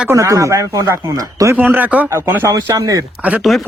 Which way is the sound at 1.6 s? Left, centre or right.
Right.